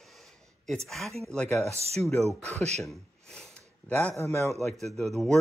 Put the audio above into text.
It's adding like a pseudo cushion. That amount, like the